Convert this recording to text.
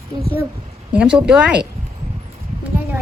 มีซุป มีน้ำซุปด้วย มันอร่อย